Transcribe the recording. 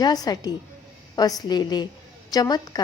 तुझ्यासाठी असलेले चमत्कार.